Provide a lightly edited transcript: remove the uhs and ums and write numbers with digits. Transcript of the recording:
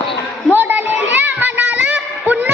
मोडलेल्या मनाला पुन्हा.